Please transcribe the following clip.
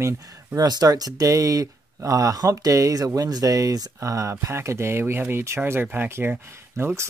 We're going to start today, Hump Days, Wednesday's pack a day. We have a Charizard pack here, and it looks